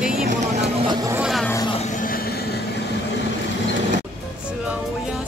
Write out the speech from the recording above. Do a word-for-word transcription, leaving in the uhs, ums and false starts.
いいものなのかどうなのか。こっちはお野